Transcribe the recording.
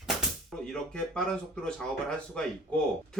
이렇게 빠른 속도로 작업을 할 수가 있고.